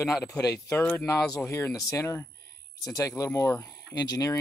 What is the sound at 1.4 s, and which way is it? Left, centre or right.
Speech, left.